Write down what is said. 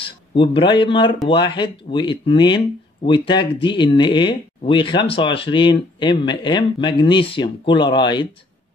و primer 1 و2 و Taq DNA و25 mm magnesium chloride.